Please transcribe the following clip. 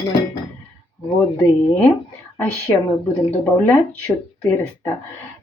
Води. А ще ми будемо додавати 400.